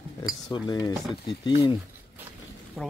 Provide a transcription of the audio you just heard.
Eso le, ese titín.